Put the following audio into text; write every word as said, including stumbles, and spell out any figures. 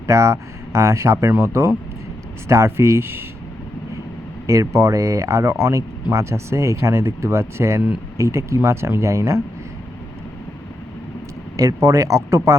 একটা সাপের মতো, স্টারফিশ। এরপরে আরও অনেক মাছ আছে এখানে দেখতে পাচ্ছেন। এইটা কি মাছ আমি জানি না। এরপরে অক্টোপাস।